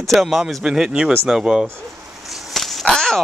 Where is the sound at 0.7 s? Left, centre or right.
Centre.